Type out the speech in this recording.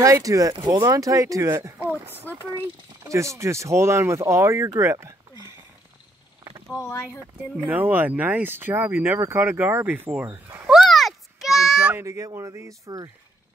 Tight to it. Hold on tight to it. Oh, it's slippery. Just hold on with all your grip. Oh, I hooked him. Noah, nice job. You never caught a gar before. Let's go! I've been trying to get one of these for